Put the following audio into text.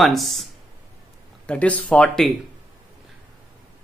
Ones, that is 40.